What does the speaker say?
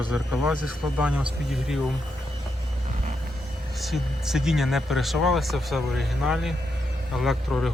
Зеркала зі складанням, з підігрівом. Сидіння не перешивалося, все в оригіналі.